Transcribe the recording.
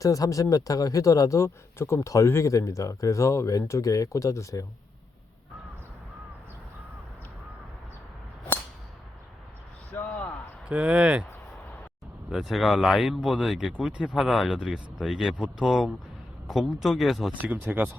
30m가 휘더라도 조금 덜 휘게 됩니다. 그래서 왼쪽에 꽂아주세요. 오케이. 네, 제가 라인 보는 이게 꿀팁 하나 알려드리겠습니다. 이게 보통 공 쪽에서 지금 제가